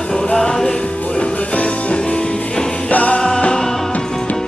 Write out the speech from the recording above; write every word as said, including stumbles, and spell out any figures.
Adoraré por eso en este día.